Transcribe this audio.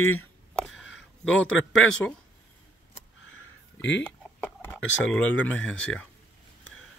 2 o 3 pesos. Y el celular de emergencia.